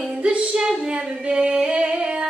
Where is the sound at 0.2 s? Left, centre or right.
Right.